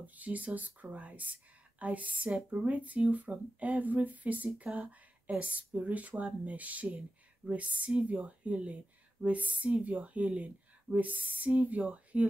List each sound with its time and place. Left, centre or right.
0.0 s speech: right